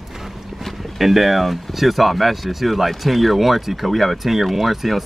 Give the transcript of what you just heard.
And then she was talking messages. She was like 10-year warranty, because we have a 10-year warranty on